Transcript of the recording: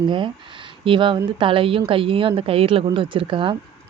இவ வந்து தலையும் கையையும் அந்த கயிறில் கொண்டு வச்சுருக்கா.